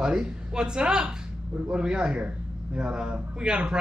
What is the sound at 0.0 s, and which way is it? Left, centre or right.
Speech, centre.